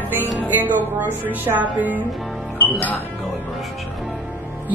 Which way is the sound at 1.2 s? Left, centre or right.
Right.